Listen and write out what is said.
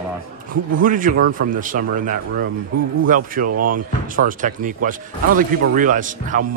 On. Who did you learn from this summer in that room? Who helped you along as far as technique was? I don't think people realize how